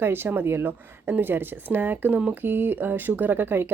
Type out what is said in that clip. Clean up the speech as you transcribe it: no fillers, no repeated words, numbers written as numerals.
കഴിച്ചാൽ മതിയല്ലോ എന്ന് വിചാരിച്ച്. സ്നാക്ക് നമുക്ക് ഈ ഷുഗറൊക്കെ കഴിക്കാൻ.